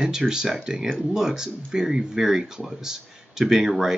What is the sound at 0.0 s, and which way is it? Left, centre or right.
Speech, centre.